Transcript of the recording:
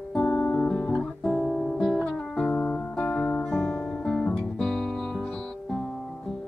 (no speech)